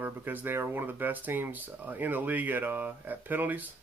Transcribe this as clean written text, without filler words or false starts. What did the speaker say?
Because they are one of the best teams in the league at penalties.